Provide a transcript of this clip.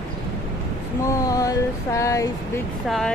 Small size, big size.